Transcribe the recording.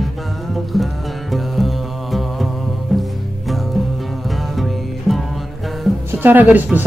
Secara garis besar,